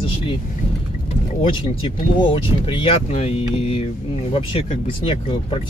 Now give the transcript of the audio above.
Зашли. Очень тепло, очень приятно, и вообще как бы снег практически.